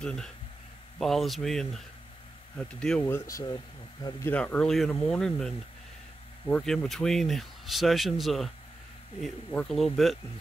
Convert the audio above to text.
And bothers me and I have to deal with it. So I have to get out early in the morning and work in between sessions, work a little bit and